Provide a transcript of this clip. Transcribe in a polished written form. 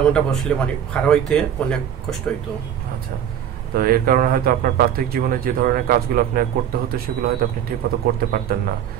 ঘন্টা বসলে মানে খাড়া হইতে অনেক কষ্ট হইতো। আচ্ছা, তো এর কারণে হয়তো আপনার প্রাথমিক জীবনে যে ধরনের কাজগুলো আপনার করতে হতো সেগুলো হয়তো আপনি ঠিকমতো করতে পারতেন না।